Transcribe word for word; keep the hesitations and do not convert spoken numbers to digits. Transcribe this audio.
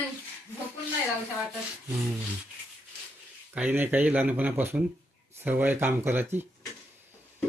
झोपून नाही राहूशा वाटत. हम्म. काही नाही काही लहानपणापासून सवय काम करायची.